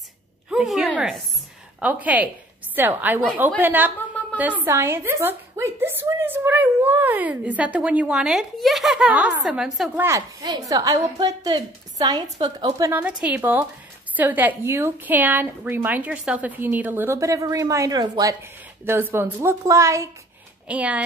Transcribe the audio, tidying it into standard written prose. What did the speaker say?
The humerus. Okay, so I will open up the science book. Wait, this one is what I want. Is that the one you wanted? Yeah. Awesome. I'm so glad. Hey, so I will put the science book open on the table so that you can remind yourself if you need a little bit of a reminder of what those bones look like. And